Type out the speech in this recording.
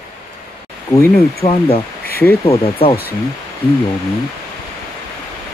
鬼怒川的石头的造型很有名。